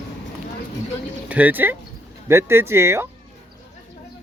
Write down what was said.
돼지? 멧돼지예요?